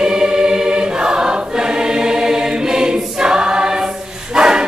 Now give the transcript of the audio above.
The flaming skies.